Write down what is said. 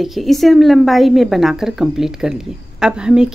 देखिए इसे हम लंबाई में बनाकर कंप्लीट कर लिए। अब हमें